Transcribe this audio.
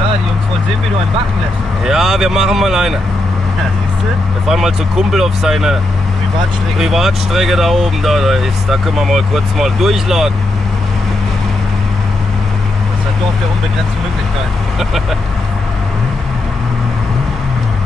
Ja, die Jungs wollen sehen, wie du einen backen lässt. Ja, wir machen mal eine. Ja, siehst du? Wir fahren mal zu Kumpel auf seine Privatstrecke da oben. Da können wir mal kurz mal durchladen. Das ist das Dorf der unbegrenzten Möglichkeiten.